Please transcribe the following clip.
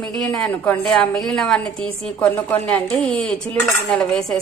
మిగిలినాయి అనుకోండి, ఆ మిగిలినవన్నీ తీసి కొన్ని కొన్ని అండి ఈ చిల్లుల గిన్నెలు వేసే.